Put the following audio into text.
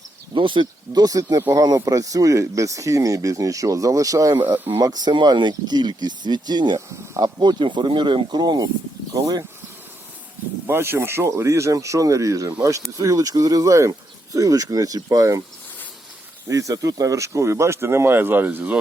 Досить, досить непогано працює, без хімії, без нічого. Залишаємо максимальну кількість цвітіння, а потім формуємо крону, коли бачимо, що ріжемо, що не ріжемо. Бачите, цю гілочку зрізаємо, цю гілочку не чіпаємо. Дивіться, тут на вершкові, бачите, немає завязі.